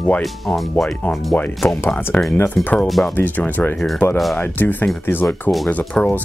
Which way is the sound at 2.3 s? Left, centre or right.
Left.